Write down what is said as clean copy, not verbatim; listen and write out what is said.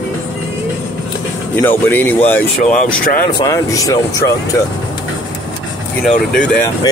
You know, but anyway, so I was trying to find just an old truck to, you know, to do that.